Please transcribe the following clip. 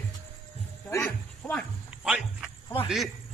ดี เข้ามา ไป เข้ามา ดี